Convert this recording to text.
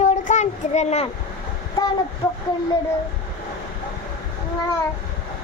കാണിച്ചിട്ടാണ് തണുപ്പൊക്കെ ഉള്ളത്. ഇങ്ങനെ.